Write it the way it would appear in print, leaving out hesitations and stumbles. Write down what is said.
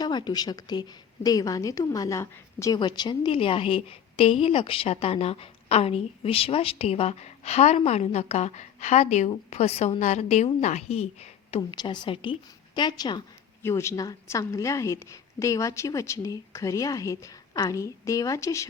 वाटू शकते. देवाने तुम्हाला जे वचन दिले आहे तेही लक्षात आणा आणि विश्वास ठेवा. हार मानू नका. हा देव फसवणार देव नाही. तुमच्यासाठी त्याच्या योजना चांगल्या आहेत. देवाची वचने खरी आहेत आणि देवाचे.